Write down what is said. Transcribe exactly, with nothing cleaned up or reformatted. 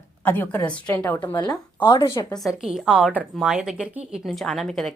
అది ఒక రెస్టారెంట్ అవటం వల్ల ఆర్డర్ చెప్పేసరికి ఆ ఆర్డర్ మాయ దగ్గరికి, ఇటు నుంచి అనామిక దగ్గర.